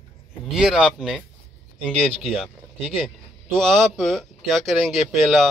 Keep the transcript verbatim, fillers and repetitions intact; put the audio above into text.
Gear आपने engage किया, ठीक है। तो आप क्या करेंगे, पहला।